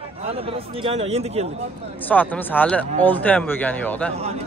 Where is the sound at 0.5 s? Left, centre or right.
Centre.